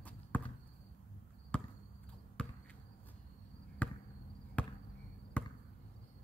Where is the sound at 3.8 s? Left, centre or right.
Centre.